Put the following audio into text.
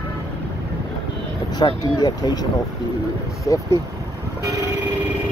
Attracting the attention of the safety.